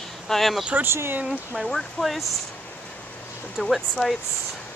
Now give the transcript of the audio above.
I am approaching my workplace, the DeWitt sites.